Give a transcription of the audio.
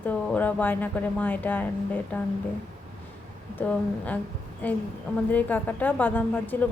তো ওরা বায়না করে, মা এটা আনবে, এটা আনবে। তো এই আমাদের এই কাকাটা বাদাম ভাজছিল।